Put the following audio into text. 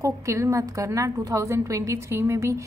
को किल मत करना। 2023 में भी।